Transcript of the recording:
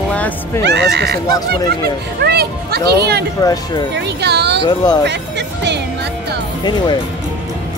Last spin, unless Crystal locks one in here. All right, lucky No hand. Pressure. Here we go. Good luck. Press the spin. Let's go. Anywhere.